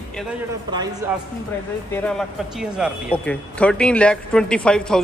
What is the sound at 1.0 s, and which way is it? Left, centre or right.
Speech, centre.